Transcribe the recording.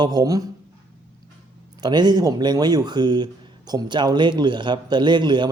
ผม ตอนนี้ที่ผมเล็งไว้อยู่คือ ผมจะเอาเลขเหลือครับ แต่เลขเหลือ